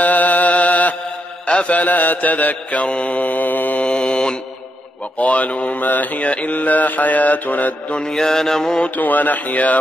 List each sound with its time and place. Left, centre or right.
0.0 s mantra: left
4.0 s mantra: left
5.2 s mantra: left
7.9 s mantra: centre
8.8 s mantra: left